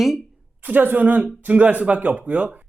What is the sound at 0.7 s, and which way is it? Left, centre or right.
Speech, right.